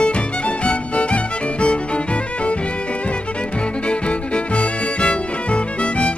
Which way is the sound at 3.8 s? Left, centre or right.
Left.